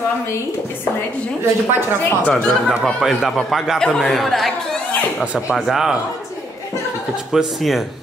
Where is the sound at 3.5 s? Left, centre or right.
Centre.